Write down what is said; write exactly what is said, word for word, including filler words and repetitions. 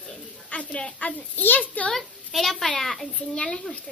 Y esto era para enseñarles nuestro.